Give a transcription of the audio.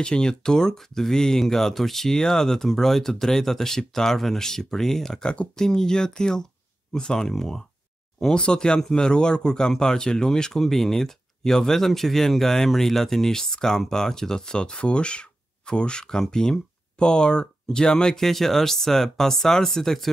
Që një turk të vijë nga Turqia dhe të mbrojë të drejtat e shqiptarëve në Shqipëri, a ka kuptim një gjë e tillë? Më thoni mua. Unë sot jam tmerruar kur kam parë që lumi i Shkumbinit, jo vetëm që vjen nga emri latinisht Scampa, që do të thotë fushë, fushë, kampim, por gjëja më e keqe është se pasardhësit e këtyre.